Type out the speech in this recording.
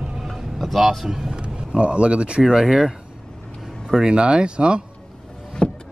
That's awesome. Oh, look at the tree right here. Pretty nice, huh?